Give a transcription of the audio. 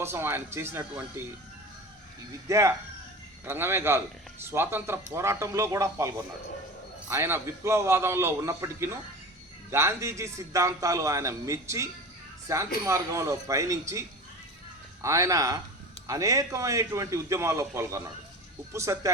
కోసం ఆయన చేసినటువంటి ఈ విద్యా రంగమే కాదు, స్వాతంత్ర పోరాటంలో కూడా పాల్గొన్నాడు. ఆయన విప్లవవాదంలో ఉన్నప్పటికీ గాంధీజీ సిద్ధాంతాలు ఆయన మెచ్చి శాంతి మార్గంలో పయనించి ఆయన అనేకమైనటువంటి ఉద్యమాల్లో పాల్గొన్నాడు. ఉప్పు.